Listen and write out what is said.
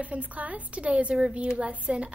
Griffin's class. Today is a review lesson.